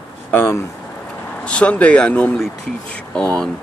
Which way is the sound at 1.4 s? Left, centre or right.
Centre.